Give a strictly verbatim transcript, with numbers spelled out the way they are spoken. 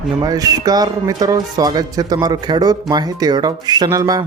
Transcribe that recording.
નમસ્કાર મિત્રો, સ્વાગત છે તમારું ખેડૂત માહિતી યુટ્યુબ ચેનલમાં.